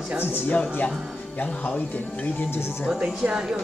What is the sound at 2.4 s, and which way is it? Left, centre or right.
Speech, left.